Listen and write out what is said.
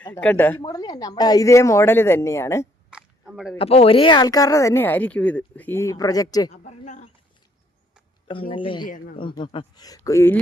കണ്ടോ? ഇതേ മോഡൽ തന്നെയാണ്. അപ്പൊ ഒരേ ആൾക്കാരുടെ തന്നെ ആയിരിക്കും ഇത്, ഈ പ്രൊജക്റ്റ്. ആണല്ലേ?